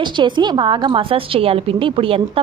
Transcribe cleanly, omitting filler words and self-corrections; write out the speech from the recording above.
చేసి బాగా మసాజ్ చేయాలి పిండి. ఇప్పుడు ఎంత